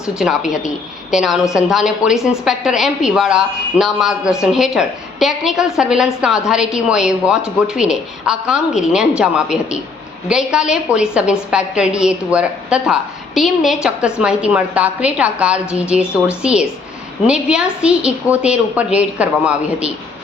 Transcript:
સૂચના આપી હતી. તેના અનુસંધાને police inspector MP વાળાના માર્ગદર્શન હેઠળ ટેકનિકલ સર્વેલન્સના આધારે ટીમોએ વોચ ગોઠવીને આ કામગીરીને અંજામ આપી હતી. ગઈકાલે police sub inspector DA તુવર તથા ટીમને ચોક્કસ માહિતી મળતા Creta car GJ 16 CS 8971 ઉપર રેડ કરવામાં આવી હતી.